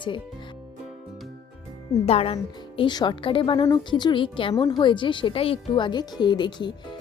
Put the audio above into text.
দাঁড়ান, এই শর্টকাটে বানানো খিচুড়ি কেমন হয়েছে সেটাই একটু আগে খেয়ে দেখি।